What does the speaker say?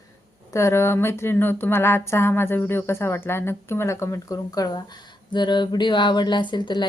तर मैत्रिणींनो, तुम्हाला आजचा हा माझा व्हिडिओ कसा वाटला नक्की मला कमेंट करून कळवा. जर व्हिडिओ आवडला असेल तर लाईक.